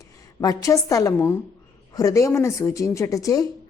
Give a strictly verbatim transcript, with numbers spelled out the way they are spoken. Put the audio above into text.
వక్షస్థలము హృదయమును సూచించుటచే.